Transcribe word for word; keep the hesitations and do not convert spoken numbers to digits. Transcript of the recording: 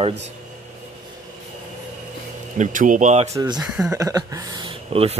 New toolboxes. Those are